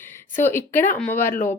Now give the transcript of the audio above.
So ఇక్కడ అమ్మవారి.